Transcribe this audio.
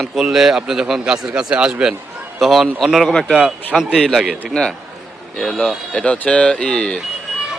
করলে আপনি যখন গাছের কাছে আসবেন তখন অন্যরকম একটা শান্তি লাগে, ঠিক না? এটা হচ্ছে।